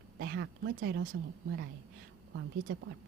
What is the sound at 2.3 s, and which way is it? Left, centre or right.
Speech, right.